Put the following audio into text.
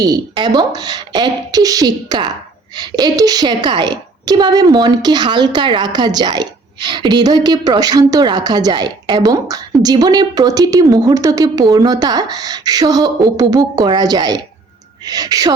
এবং একটি শিক্ষা। এটি শেখায় কিভাবে মনকে হালকা রাখা যায়, হৃদয়কে প্রশান্ত রাখা যায় এবং জীবনের প্রতিটি মুহূর্তকে পূর্ণতা সহ উপভোগ করা যায়।